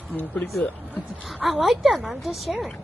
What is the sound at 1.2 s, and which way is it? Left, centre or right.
Speech, centre.